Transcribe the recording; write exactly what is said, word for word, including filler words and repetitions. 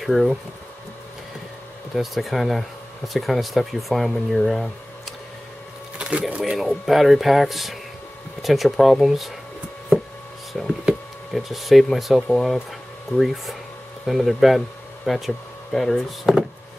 Through. But that's the kind of that's the kind of stuff you find when you're uh, digging away in old battery packs, potential problems. So I just saved myself a lot of grief. Another bad batch of batteries. So.